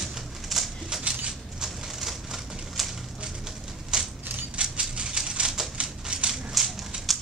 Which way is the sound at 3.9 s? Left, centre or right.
Centre.